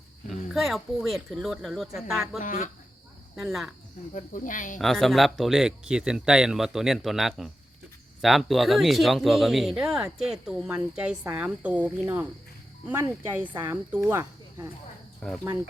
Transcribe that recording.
อืม เคยเอาปูเวทขึ้นรถแล้วรถสตาร์ทบ่ติดนั่นล่ะ เพิ่นผู้ใหญ่ เอาสำหรับตัวเลขขีดเส้นใต้อันบ่ตัวเน้นตัวหนักสามตัวก็มี คือ สองตัวก็มี คลิปเด้อเจตูมั่นใจสามตัวพี่น้อง มั่นใจสามตัวค่ะ ครับ มัน